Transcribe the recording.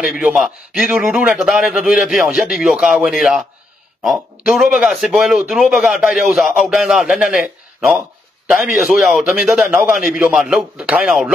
နေပြီးတော့မှ ပြည်သူလူထုနဲ့ တသားနဲ့တသွေးတည်းဖြစ်အောင် ရက်တီပြီးတော့ ကာကွယ်နေတာနော်။ သူတို့ဘက်က စစ်ပွဲလို့ သူတို့ဘက်ကတိုက်တဲ့ဥစ္စာ အောက်တန်းသားလက်နက်နဲ့နော် တိုင်းပြည်အစိုးရကို တမင်သက်သက် နောက်ကနေပြီးတော့မှ လှုပ်ခိုင်းအောင်။